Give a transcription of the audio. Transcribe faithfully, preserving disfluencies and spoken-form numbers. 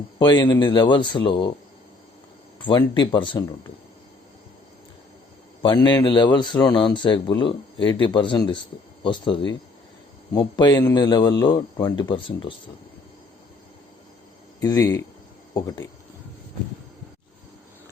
ముప్పై ఎనిమిది లెవెల్స్లో ట్వంటీ పర్సెంట్ ఉంటుంది. పన్నెండు లెవెల్స్లో non stackable eighty percent ఇస్తు వస్తుంది. ముప్పై ఎనిమిది లెవెల్లో ట్వంటీ పర్సెంట్ వస్తుంది. ఇది ఒకటి.